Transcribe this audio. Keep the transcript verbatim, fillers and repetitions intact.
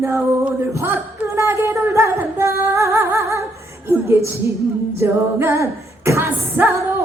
나 오늘 화끈하게 놀다 간다. 이게 진정한 카사노.